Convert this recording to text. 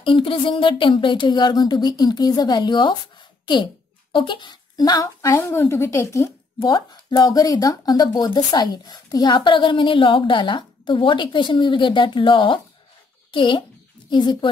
Increasing the temperature, you are going to be increase the value of K. Okay, now I am going to be taking what? Logarithm on the both the side. तो यहाँ पर अगर मैंने log डाला तो what equation we will get, that log K is equal.